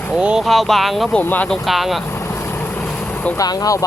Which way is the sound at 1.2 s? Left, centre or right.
Left.